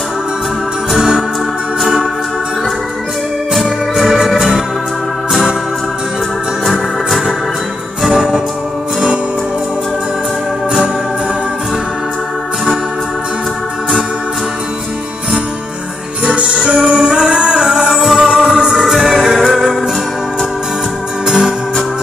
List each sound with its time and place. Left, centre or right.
0.9 s organ: centre
4.0 s music: centre
6.6 s organ: centre
8.1 s music: centre
16.3 s music: right
17.1 s music: right
18.8 s music: centre
21.3 s organ: centre